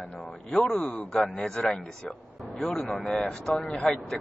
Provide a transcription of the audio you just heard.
夜が寝づらいんですよ。夜のね、布団に入って。